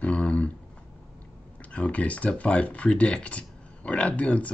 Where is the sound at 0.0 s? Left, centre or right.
Left.